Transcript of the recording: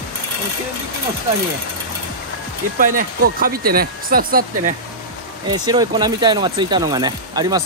この吸引機の下にいっぱいね、こうカビてね、ふさふさってね、白い粉みたいのがついたのがね、あります。